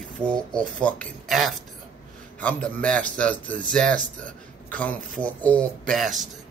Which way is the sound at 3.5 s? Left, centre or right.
Right.